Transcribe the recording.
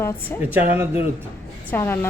আছে। 4 আনার দূরত্ব। 4 আনা।